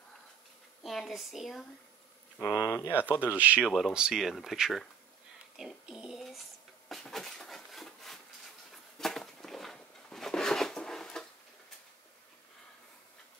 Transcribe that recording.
And the seal? Yeah, I thought there was a shield, but I don't see it in the picture. There is.